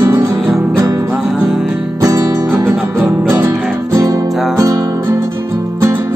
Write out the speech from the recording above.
Yang damai. Up down, up down, down, F. Cintaku.